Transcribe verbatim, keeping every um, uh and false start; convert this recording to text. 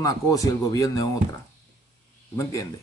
Una cosa y el gobierno es otra. ¿Tú me entiendes?